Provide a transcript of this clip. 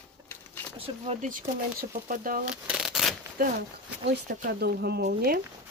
Щоб водичка менше попадала. Так, ось така довга молнія.